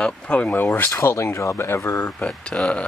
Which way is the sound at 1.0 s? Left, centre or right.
Left.